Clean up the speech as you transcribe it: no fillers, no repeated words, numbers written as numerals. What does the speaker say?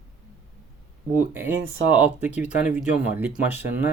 Bu en sağ alttaki bir tane videom var. Lig maçlarına.